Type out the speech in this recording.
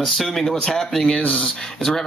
Assuming that what's happening is we're having